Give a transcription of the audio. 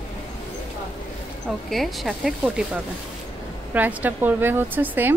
ওকে, সাথে কোটি পাবেন। প্রাইসটা পড়বে হচ্ছে সেম।